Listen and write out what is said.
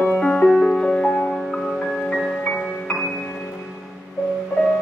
(no speech)